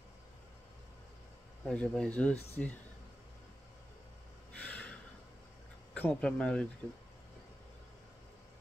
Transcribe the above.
Ah, j'ai bien ça, c'est complètement ridicule.